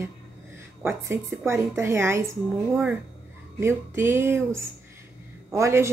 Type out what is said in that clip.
R$ 440, amor. Meu Deus. Olha,